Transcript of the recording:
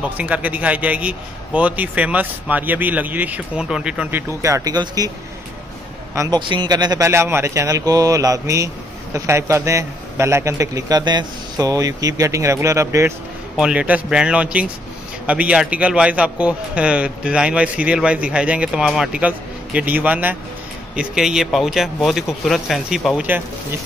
Unboxing करके दिखाई जाएगी बहुत ही famous Maria B luxury chiffon 2022 के आर्टिकल्स की। अनबॉक्सिंग करने से पहले आप हमारे चैनल को लाजमी सब्सक्राइब कर दें, बेल आइकन पे क्लिक कर दें, so you keep getting regular updates on latest brand launchings। अभी ये आर्टिकल वाइज आपको design wise, serial wise दिखाए जाएंगे तमाम आर्टिकल्स। ये D1 है, इसके ये पाउच है, बहुत ही खूबसूरत फैंसी पाउच है। जिस